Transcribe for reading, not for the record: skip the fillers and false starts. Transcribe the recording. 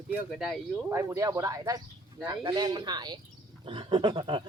เดียวก็ได้อยู่ ไปผู้เดียวบ่ได้ได้ ได้ ตาแดงมันหาย